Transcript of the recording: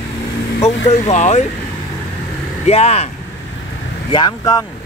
Ung thư phổi, da, giảm cân.